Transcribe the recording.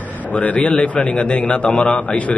ஒரு ரியல் லைஃப்ல நீங்க இருந்தீங்கன்னா தமரா, ஐஸ்வர்யா.